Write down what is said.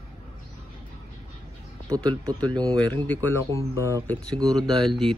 Putol-putol yung wire. Hindi ko alam kung bakit. Siguro dahil dito.